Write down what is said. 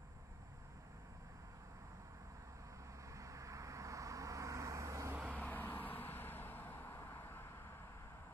(no speech)